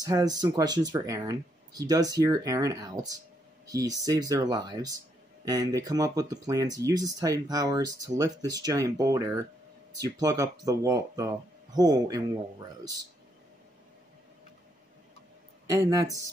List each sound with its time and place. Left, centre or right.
0.0 s speech: centre
15.6 s speech: centre